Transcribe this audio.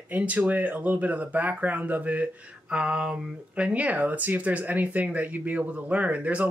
into it, a little bit of the background of it. And yeah, let's see if there's anything that you'd be able to learn. There's a